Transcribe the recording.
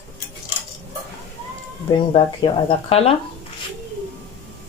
Bring back your other color.